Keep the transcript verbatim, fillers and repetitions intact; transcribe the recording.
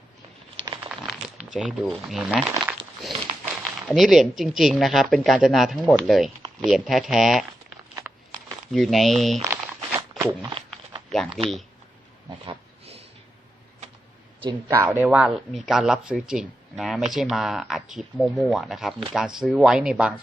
ผมจะให้ดูนี่เห็นไหม อันนี้เหรียญจริง ๆ นะครับ เป็นกาญจนาทั้งหมดเลย เหรียญแท้ๆ อยู่ใน ถุง อย่างดี นะครับ จึงกล่าวได้ว่ามีการรับซื้อจริงนะไม่ใช่มาอัดคลิปมั่วๆนะครับ มีการซื้อไว้ในบาง